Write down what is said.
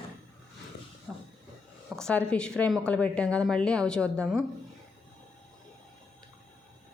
ఒకసారి fish fry ముక్కలు పెట్టాం కదా, మళ్ళీ అవి చూద్దాము.